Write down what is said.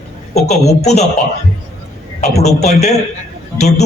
ఒక ఉప్పు తప్ప. అప్పుడు ఉప్పు అంటే దొడ్డు.